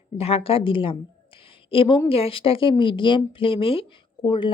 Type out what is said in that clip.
ঢাকা দিলাম এবং গ্যাসটাকে মিডিয়াম ফ্লেমে করলাম।